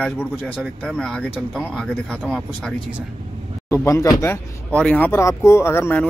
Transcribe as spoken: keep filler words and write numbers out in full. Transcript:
Dashboard कुछ ऐसा दिखता है। मैं आगे चलता हूँ, आगे दिखाता हूँ आपको सारी चीज़ें। तो बंद करते हैं। और यहाँ पर आपको अगर मैनुअल।